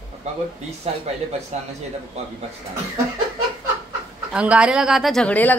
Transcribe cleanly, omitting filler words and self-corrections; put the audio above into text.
पप्पा को 20 साल पहले पछताना चाहिए था, पप्पा अभी पछता रहे। अंगारे लगा था, झगड़े लगा।